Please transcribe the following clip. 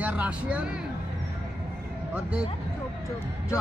Russian, অর্ধেক।